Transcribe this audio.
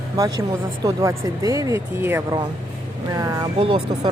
Бачимо за 129 євро. Було 140.